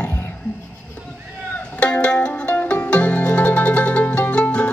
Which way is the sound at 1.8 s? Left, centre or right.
Centre.